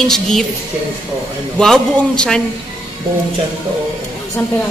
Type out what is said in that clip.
Gift. Exchange o ano. Wow, buong tiyan. Buong tiyan to. Oo. Isang piraso.